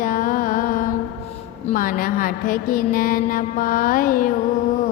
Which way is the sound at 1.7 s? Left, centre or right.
Left.